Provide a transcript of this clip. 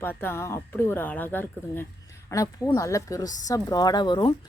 பார்த்தா அப்படி ஒரு அழகாக இருக்குதுங்க. ஆனால் பூ நல்லா பெருசாக ப்ராடாக வரும்.